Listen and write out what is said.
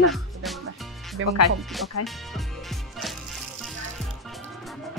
Dobbiamo andare. Abbiamo un compito. Ok.